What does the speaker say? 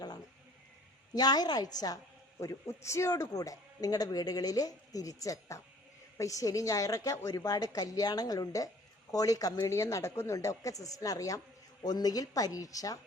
ഞായറാഴ്ച ഒരു ഉച്ചയോടുകൂടെ നിങ്ങളുടെ വീടുകളിൽ തിരിച്ചെത്താം. അപ്പം ഈ ശനി ഞായറൊക്കെ ഒരുപാട് കല്യാണങ്ങളുണ്ട്, ഹോളി കമ്മ്യൂണിയൻ നടക്കുന്നുണ്ട്, ഒക്കെ സിസ്റ്ററിനറിയാം. ഒന്നുകിൽ പരീക്ഷ,